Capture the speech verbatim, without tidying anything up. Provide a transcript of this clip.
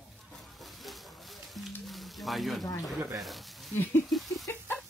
ဘာရွက်လဲရွက်ပဲ။